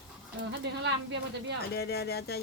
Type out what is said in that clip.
เออถ้าดึงข้างล่างมันเบี้ยวมันจะเบี้ยว เดี๋ยวเดี๋ยวเดี๋ยวใจ